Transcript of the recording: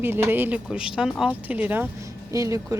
1 lira 50 kuruştan 6 lira 50 kuruş.